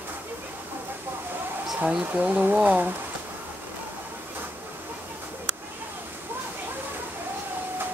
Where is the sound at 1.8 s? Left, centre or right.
Right.